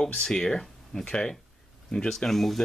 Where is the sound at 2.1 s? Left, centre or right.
Centre.